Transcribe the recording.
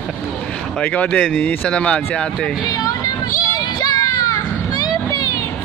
O, ikaw din, yung isa naman, si ate. India! Philippines!